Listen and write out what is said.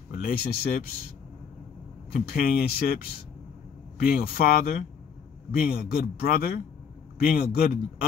Relationships, companionships, being a father, being a good brother, being a good